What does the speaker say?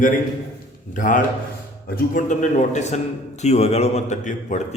Fingering, ઢાળ. હજુ પણ તમને નોટેશનથી વગાડવામાં તકલીફ પડતી.